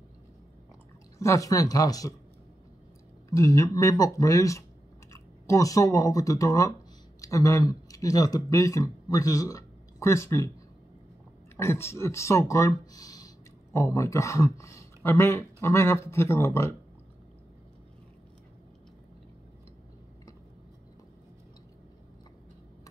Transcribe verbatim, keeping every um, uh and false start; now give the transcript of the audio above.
That's fantastic. The maple glaze goes so well with the donut, and then you got the bacon, which is crispy. It's it's so good. Oh my god. I may I may have to take another bite.